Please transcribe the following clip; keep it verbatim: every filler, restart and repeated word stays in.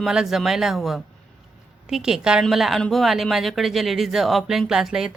तुम्हाला जमायला हवं. ठीक आहे, कारण मला अनुभव आले, माझ्याकडे ज्या लेडीज ऑफलाईन क्लासला येतात.